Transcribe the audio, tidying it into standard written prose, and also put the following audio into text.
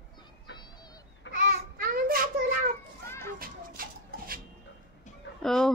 ଓ।